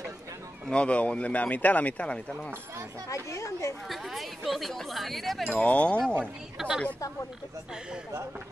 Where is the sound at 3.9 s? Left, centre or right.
Centre.